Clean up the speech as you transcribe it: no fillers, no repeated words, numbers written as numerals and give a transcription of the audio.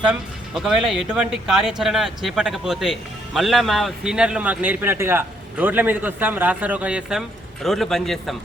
ఒకవేళ ఎటువంటి కార్యాచరణ చేపట్టకపోతే మళ్ళా మా సీనియర్లు మాకు నేర్పినట్టుగా రోడ్ల మీదకి వస్తాం, రాస్తారోకా చేస్తాం, రోడ్లు బంద్ చేస్తాం.